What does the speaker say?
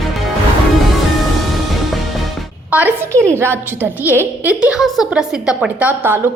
ಅರಸೀಕೆರೆ ರಾಜ್ಯದಲ್ಲಿಯೇ ಇತಿಹಾಸ ಪ್ರಸಿದ್ಧ ಪಡೆದ ತಾಲೂಕು.